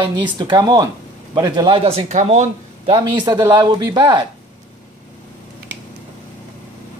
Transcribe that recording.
Needs to come on. But if the light doesn't come on, that means that the light will be bad.